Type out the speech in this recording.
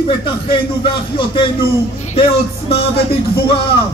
את אחינו ואחיותינו בעוצמה ובגבורה.